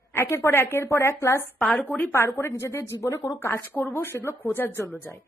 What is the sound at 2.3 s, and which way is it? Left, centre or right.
Speech, left.